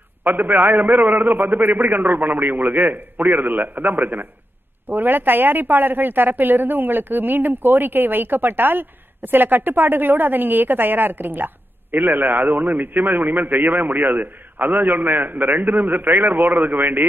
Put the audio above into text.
10 பேர் 1000 பேர் ஒரு இடத்துல 10 பேர் எப்படி கண்ட்ரோல் பண்ண முடியும்? உங்களுக்கு முடியறது இல்ல. அதான் பிரச்சனை. ஒருவேளை தயாரிப்பாளர்கள் தரப்பிலிருந்து உங்களுக்கு மீண்டும் கோரிக்கை வைக்கப்பட்டால் சில கட்டுப்பாடுகளோடு அதை நீங்க இயக்க தயாரா இருக்கிறீங்களா? இல்ல இல்ல, அது ஒண்ணு நிச்சயமா இனிமேல் செய்யவே முடியாது. அதுதான் சொல்றேன், இந்த 2 நிமிஷம் ட்ரெய்லர் போடுறதுக்கு வேண்டி.